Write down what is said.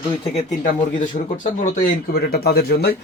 2 থেকে 3টা মুরগিতে শুরু করছেন, মূলত এই ইনকিউবেটরটা তাদের জন্যই।